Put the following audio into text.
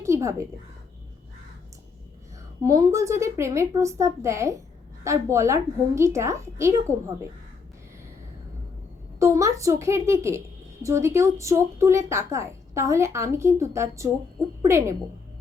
কিভাবে দেবে? মঙ্গল যদি প্রেমের প্রস্তাব দেয়, তার বলার ভঙ্গিটা এরকম হবে: তোমার চোখের দিকে যদি কেউ চোখ তুলে তাকায়, তাহলে আমি কিন্তু তার চোখ উপড়ে নেব।